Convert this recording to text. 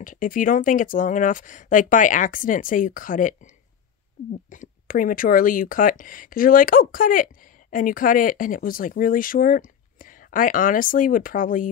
If you don't think it's long enough, like by accident, say you cut it prematurely, you cut, because you're like, oh, cut it, and you cut it, and it was like really short. I honestly would probably